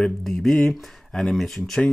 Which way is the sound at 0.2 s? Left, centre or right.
Centre.